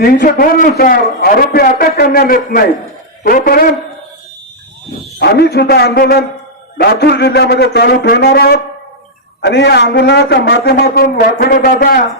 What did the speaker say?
302 नुसार आरोपी अटक करण्यात येत नाही तोपर्यंत आम्ही सुद्धा आंदोलन लातूर जिल्ह्यामध्ये चालू ठेवणार आहोत. आणि या आंदोलनाच्या माध्यमातून वाकोडे दादा.